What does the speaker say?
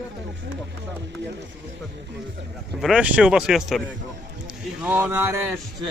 Wreszcie u was jestem. No nareszcie.